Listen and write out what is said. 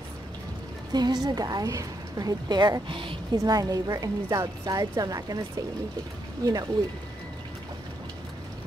There's a guy right there. He's my neighbor and he's outside, so I'm not gonna say anything. You know, weird.